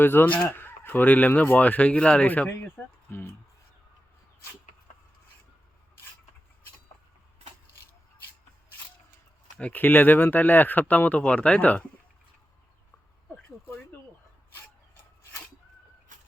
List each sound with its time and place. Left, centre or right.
0.0 s speech: left
9.6 s speech: centre